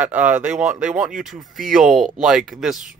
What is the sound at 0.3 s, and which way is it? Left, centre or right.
Speech, right.